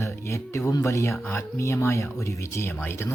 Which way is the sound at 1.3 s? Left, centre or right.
Left.